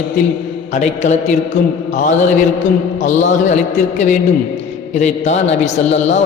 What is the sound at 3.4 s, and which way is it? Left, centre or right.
A man's voice, left.